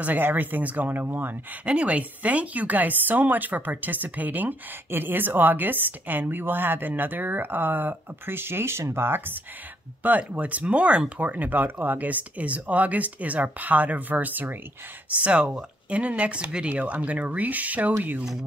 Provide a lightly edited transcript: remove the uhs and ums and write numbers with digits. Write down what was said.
Like everything's going to one. Anyway, thank you guys so much for participating. It is August, and we will have another appreciation box. But what's more important about August is August is our Podaversary. So in the next video, I'm going to re-show you.